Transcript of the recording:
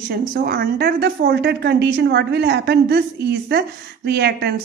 So under the faulted condition, what will happen? This is the reactant.